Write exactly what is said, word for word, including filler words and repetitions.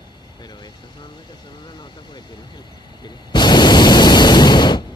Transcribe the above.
Pero esas son las que son una nota porque tienes el, tienes.